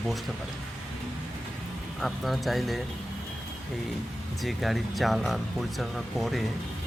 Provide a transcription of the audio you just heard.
বসতে পারে। আপনারা চাইলে এই যে গাড়ি চালান পরিচালনা করে।